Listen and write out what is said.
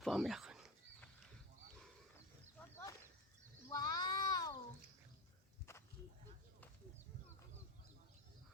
আমরা এখন।